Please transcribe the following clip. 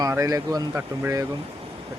പാറയിലേക്ക് വന്ന് തട്ടുമ്പോഴേക്കും.